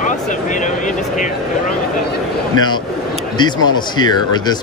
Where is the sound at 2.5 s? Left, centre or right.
Centre.